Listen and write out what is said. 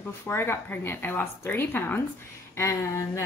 Before I got pregnant, I lost 30 pounds, and